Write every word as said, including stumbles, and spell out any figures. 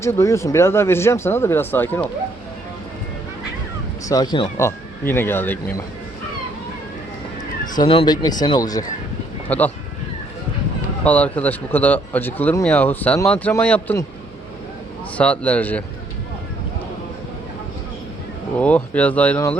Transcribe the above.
Doyuyorsun. Biraz daha vereceğim sana da biraz sakin ol. Sakin ol. Al. Yine geldi ekmeğime. Sanıyorum bu ekmek senin olacak. Hadi al. Al arkadaş, bu kadar acıkılır mı yahu? Sen mi antrenman yaptın? Saatlerce. Oh, biraz daha ayran alır.